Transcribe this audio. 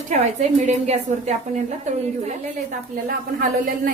ठेवायचंय. मिडियम गॅसवरती आपण यांना तळून घेऊया. आहेत आपल्याला, आपण हलवलेलं नाही.